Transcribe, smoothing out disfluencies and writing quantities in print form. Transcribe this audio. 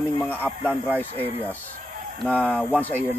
Mga upland rice areas na once a year.